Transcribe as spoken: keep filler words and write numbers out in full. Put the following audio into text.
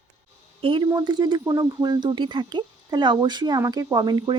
এর মধ্যে যদি কোনো ভুল ত্রুটি থাকে, তাহলে অবশ্যই আমাকে কমেন্ট করে।